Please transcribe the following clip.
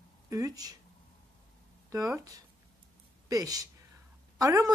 3, 4, 5. Ara.